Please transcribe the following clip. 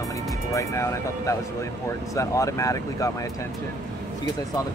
Many people right now, and I thought that that was really important. So that automatically got my attention because I saw the